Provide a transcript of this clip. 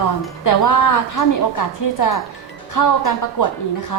แต่ว่าถ้ามีโอกาสที่จะเข้าการประกวดอีกนะคะ